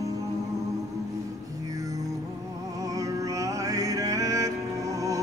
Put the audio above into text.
You are right at home.